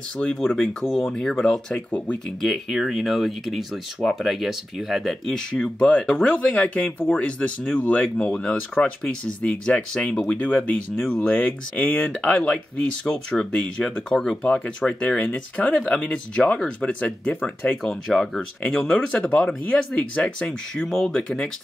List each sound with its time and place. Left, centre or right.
0.2 s speech: centre